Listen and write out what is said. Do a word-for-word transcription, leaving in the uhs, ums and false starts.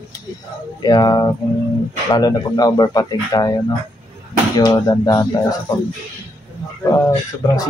Kaya kung lalo na pag na-over fatigue tayo, no, medyo dandahan tayo sa pag, pag sobrang.